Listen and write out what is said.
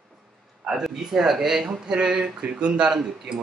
아주 미세하게 형태를 긁은다는 느낌으로.